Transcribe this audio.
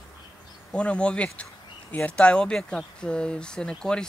Onom objektu, jer taj objekat se ne koristi.